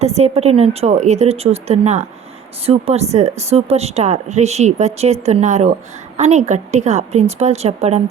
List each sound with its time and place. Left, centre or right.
0.0 s speech: right